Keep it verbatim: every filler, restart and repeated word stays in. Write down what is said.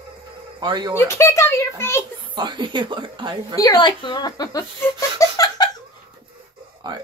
Are your You can't cover your face! Are your eyebrows? You're like... Are,